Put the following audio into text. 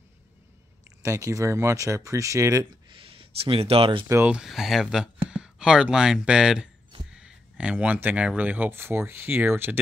Thank you very much. I appreciate it. It's gonna be the daughter's build. I have the hardline bed, and one thing I really hope for here, which I did.